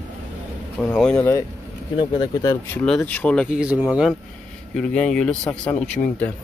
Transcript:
Mana oynalar knopkada ko'tarib tushiriladi, chexollar kiygizilmagan, yurgan yo'li 83 mingta.